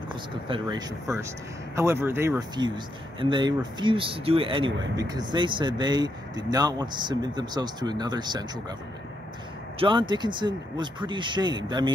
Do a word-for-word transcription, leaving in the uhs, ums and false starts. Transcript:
Confederation first. However, they refused, and they refused to do it anyway because they said they did not want to submit themselves to another central government. John Dickinson was pretty ashamed. I mean,